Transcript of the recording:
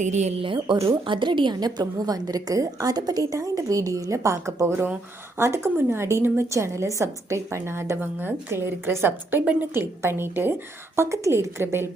சீரியலில் ஒரு அதிரடியான ப்ரொமோ வந்திருக்கு. அதை பற்றி தான் இந்த வீடியோவில் பார்க்க போகிறோம். அதுக்கு முன்னாடி நம்ம சேனலை சப்ஸ்கிரைப் பண்ணாதவங்க கீழே இருக்கிற சப்ஸ்கிரைப் பட்டனை கிளிக் பண்ணிவிட்டு பக்கத்தில் இருக்கிற பெல்